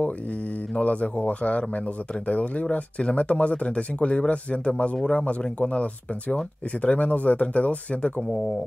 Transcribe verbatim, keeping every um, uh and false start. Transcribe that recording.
Y no las dejo bajar menos de treinta y dos libras. Si le meto más de treinta y cinco libras se siente más dura, más brincona la suspensión, y si trae menos de treinta y dos se siente como,